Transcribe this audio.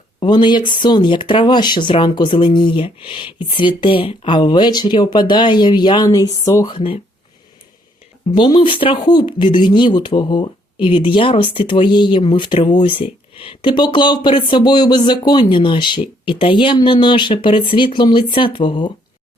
Вони як сон, як трава, що зранку зеленіє, і цвіте, а ввечері опадає, в'яне й сохне. Бо ми в страху від гніву Твого, і від ярости Твоєї ми в тривозі. Ти поклав перед собою беззаконня наші, і таємне наше перед світлом лиця Твого.